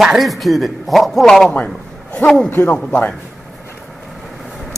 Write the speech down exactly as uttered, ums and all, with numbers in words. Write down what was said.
Tacriifkeeda ku laaban mayno, xukunkeedaan ku darayna.